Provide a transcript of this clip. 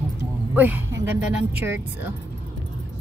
Uy, ang ganda ng church. Oh.